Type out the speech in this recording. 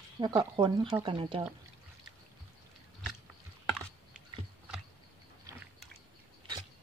แล้วก็คนหื้อเข้ากั๋นนะเจ้า